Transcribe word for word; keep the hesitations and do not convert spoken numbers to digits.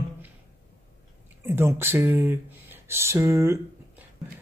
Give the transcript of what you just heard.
Et donc c'est ce.